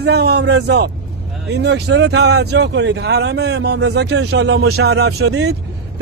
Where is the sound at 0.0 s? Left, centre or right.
Right.